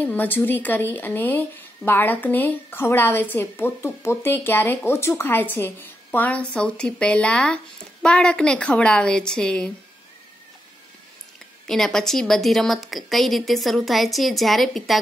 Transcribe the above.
મજૂરી કરી અને બાળકને ખવડાવે છે. પોતે ક્યારેક ઓછું ખાય છે, પણ સૌથી પહેલાં બાળકને ખવડાવે છે. એના પછી બધી રમત કઈ રીતે શરૂ થાય છે? જ્યારે પિતા